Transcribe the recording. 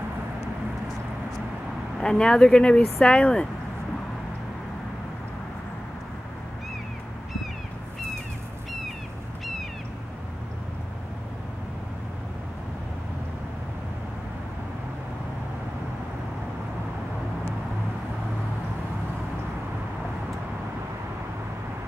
And now they're going to be silent.